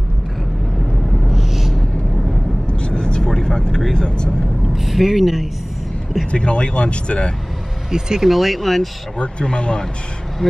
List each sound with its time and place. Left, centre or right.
1.2 s a sound: centre
2.7 s vehicle: left
4.7 s speech: centre
6.3 s speech: left
7.9 s speech: centre
8.3 s speech: centre
9.2 s speech: left